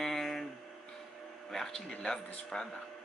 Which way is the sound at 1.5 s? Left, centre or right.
Centre.